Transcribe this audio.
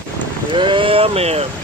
Yeah, man.